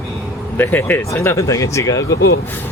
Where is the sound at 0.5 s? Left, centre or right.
Left.